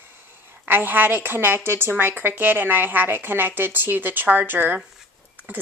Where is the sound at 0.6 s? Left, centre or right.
Right.